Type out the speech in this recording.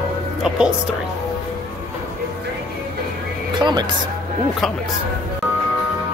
Upholstery. Comics. Ooh, comics.